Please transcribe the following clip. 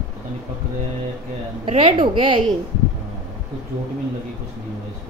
पता नहीं पक रहा है या क्या है। रेड हो गया है ये। हाँ, कुछ चोट भी नहीं लगी, कुछ नहीं हुआ इसको।